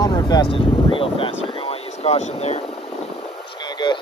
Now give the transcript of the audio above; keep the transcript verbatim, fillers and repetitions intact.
On-road fast is real fast. You're gonna wanna use caution there. I'm just gonna go